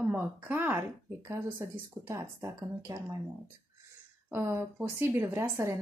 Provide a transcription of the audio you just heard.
Măcar e cazul să discutați, dacă nu chiar mai mult. Posibil vrea să renunțe.